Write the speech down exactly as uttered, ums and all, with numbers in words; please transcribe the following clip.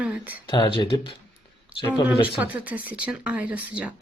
Evet. Tercih edip şey Dondurulmuş yapabilirsiniz. Patates için ayrı sıcaklık.